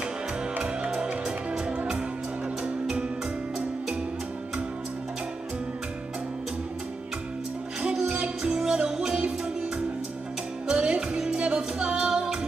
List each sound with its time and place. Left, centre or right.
0.8 s music: centre
8.1 s music: centre
10.7 s music: centre